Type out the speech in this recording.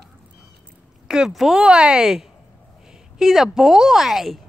Good boy. He's a boy.